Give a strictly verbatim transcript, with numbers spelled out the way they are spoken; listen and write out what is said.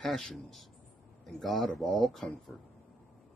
Passions, and God of all comfort.